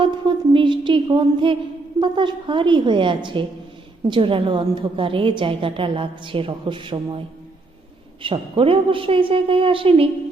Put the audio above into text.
অদ্ভুত মিষ্টি গন্ধে বাতাস ভারী হয়ে আছে। জোরালো অন্ধকারে জায়গাটা লাগছে রহস্যময়। শখ করে অবশ্য এই জায়গায় আসেনি।